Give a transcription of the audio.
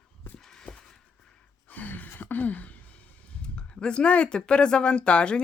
Ви знаєте, перезавантаження.